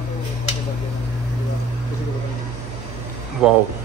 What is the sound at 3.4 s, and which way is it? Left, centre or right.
Speech, centre.